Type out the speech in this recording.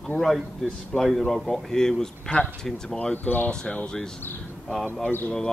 Great display that I've got here was packed into my glasshouses over the